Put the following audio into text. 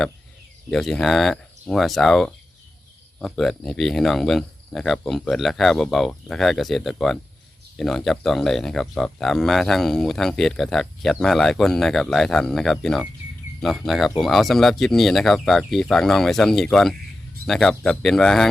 เดี๋ยวสิหางัวสาว มาเปิดให้พี่ให้น้องเบิ่งนะครับ ผมเปิดราคาเบาๆราคาเกษตรกร พี่น้องจับต้องได้นะครับ สอบถามมาทั้งหมู่ทั้งเพจกระทักแชทมาหลายคนนะครับ หลายท่านนะครับ พี่น้อง เนาะนะครับ ผมเอาสำหรับคลิปนี้นะครับ ฝากพี่ฝากน้องไว้ซ้ำนี้ก่อน นะครับกับเป็นว่าห้าง